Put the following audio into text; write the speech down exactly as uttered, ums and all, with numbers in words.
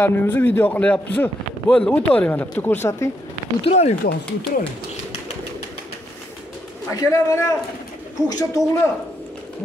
Video qilyapmiz. Bo'ldi, o'tiravering mana, bitta ko'rsating. O'tiravering, hozir o'tiravering. Akalar, mana ko'kcha to'g'liq.